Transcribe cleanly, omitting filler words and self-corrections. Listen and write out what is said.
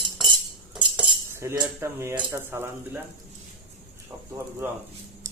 ছেলে একটা মেয়ে একটা সালান দিলাম, শক্তভাবে ঘোরাও।